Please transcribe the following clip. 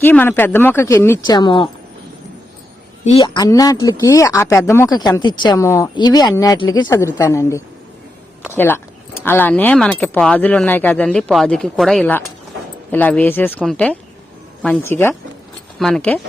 మన పెద్ద మొక్కకి ఎన్ని ఇచ్చామో, ఈ అన్నాట్లకి ఆ పెద్ద మొక్కకి ఎంత ఇచ్చామో ఇవి అన్నిటికి చదురుతానండి ఇలా. అలానే మనకి పాదులు ఉన్నాయి కదండి, పాదుకి కూడా ఇలా ఇలా వేసేసుకుంటే మంచిగా మనకి.